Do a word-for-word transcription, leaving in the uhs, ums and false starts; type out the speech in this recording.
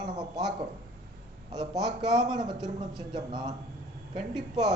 நம்ம பார்க்கணும். அதை பார்க்காம நம்ம திருமணம் செஞ்சோம்னா கண்டிப்பாக.